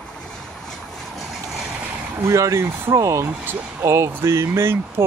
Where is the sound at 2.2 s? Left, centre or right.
Right.